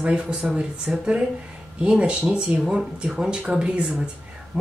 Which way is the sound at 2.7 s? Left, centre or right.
Centre.